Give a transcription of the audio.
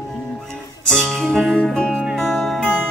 지금.